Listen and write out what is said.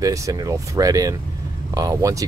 This and it'll thread in. Once you